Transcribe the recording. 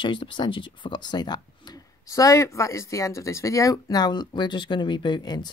Shows the percentage. Forgot to say that. So that is the end of this video. Now we're just going to reboot into